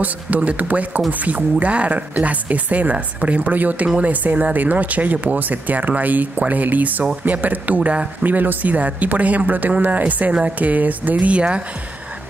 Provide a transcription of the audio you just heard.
Donde tú puedes configurar las escenas. Por ejemplo, yo tengo una escena de noche, yo puedo setearlo ahí, cuál es el ISO, mi apertura, mi velocidad. Y por ejemplo, tengo una escena que es de día.